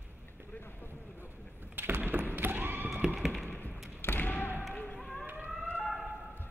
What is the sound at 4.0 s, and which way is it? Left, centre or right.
Basketball bounce, left.